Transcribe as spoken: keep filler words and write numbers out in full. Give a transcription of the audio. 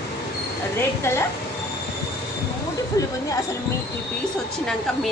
Red colour బ్యూటిఫుల్గా ఉంది. అసలు మీకు ఈ పీస్ వచ్చినాక మీ.